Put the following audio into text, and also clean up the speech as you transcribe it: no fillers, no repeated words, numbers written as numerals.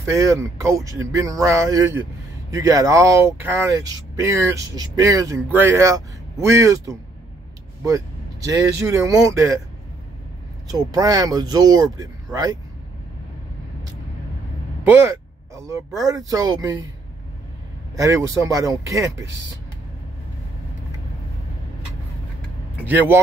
And coach and been around here. You got all kind of experience and gray hair, wisdom. But JSU didn't want that. So Prime absorbed him, right? But a little birdie told me that it was somebody on campus. Just walk.